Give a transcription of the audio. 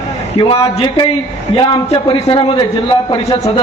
किंवा जे काही या आमच्या परिसरामध्ये जिल्हा परिषद सदस्य.